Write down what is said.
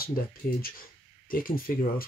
On that page, they can figure out.